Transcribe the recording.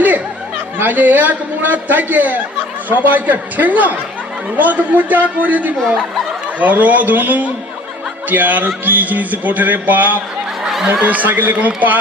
নাইলে এক মুড়ার থেকে সবাইকে ঠেঙা লটমুজা করে দিব। হরধনু আর কি জিনিস বটে রে বাপ, মোটর সাইকেলে কোনো পা।